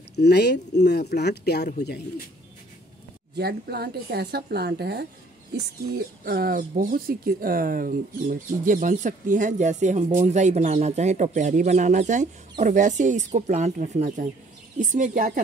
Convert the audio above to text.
नए प्लांट तैयार हो जाएंगे। जेड प्लांट एक ऐसा प्लांट है, इसकी बहुत सी चीज़ें बन सकती हैं, जैसे हम बोनसाई बनाना चाहें, टोपियरी बनाना चाहें और वैसे इसको प्लांट रखना चाहें। इसमें क्या करना